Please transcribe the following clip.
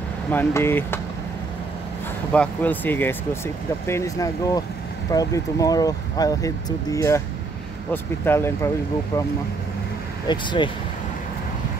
Monday back. We'll see, guys, because if the pain is not go, probably tomorrow I'll head to the hospital and probably go from X-ray.